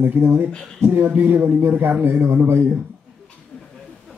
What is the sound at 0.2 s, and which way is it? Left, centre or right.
Speech, right.